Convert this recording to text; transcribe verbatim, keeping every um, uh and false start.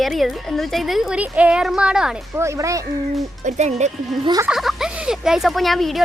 കയറിയത് എന്ന് വെച്ചാൽ ഇത് ഒരു ഏർമാടമാണ്. ഇപ്പോൾ ഇവിടെ ഉം, ഒരുത്തനുണ്ട് ഗൈസ്. അപ്പോൾ ഞാൻ വീഡിയോ.